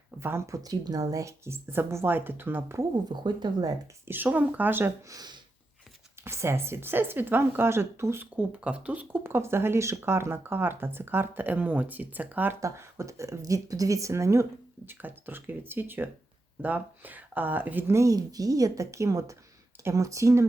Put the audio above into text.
Вам потрібна легкість. Забувайте ту напругу, виходьте в легкість. І що вам каже Всесвіт? Всесвіт вам каже туз кубків. Туз кубків взагалі шикарна карта, це карта емоцій, це карта, от подивіться на ню, чекайте, трошки відсвічую, да? Від неї віє таким от емоційним.